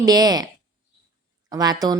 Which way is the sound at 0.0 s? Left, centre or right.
Centre.